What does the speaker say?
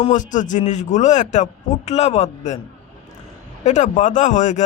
সমস্ত জিনিসগুলো একটা পুটলা বাঁধবেন। এটা বাঁধা হয়ে গেলে।